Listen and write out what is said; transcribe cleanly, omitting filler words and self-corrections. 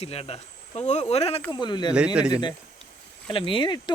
ഇല്ല കേട്ടാ. അപ്പൊ ഒരനക്കം പോലും ഇല്ല. മീനിട്ടിട്ട്. അല്ല, മീനിട്ട്.